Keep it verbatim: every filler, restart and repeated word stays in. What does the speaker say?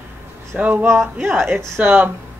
So, uh, yeah, it's, um,